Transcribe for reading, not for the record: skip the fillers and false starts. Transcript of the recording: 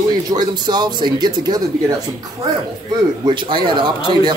Really enjoy themselves and get together to get out some incredible food, which I had the opportunity to have.